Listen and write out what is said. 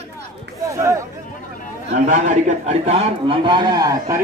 நன்றாக அடித்தார், நன்றாக.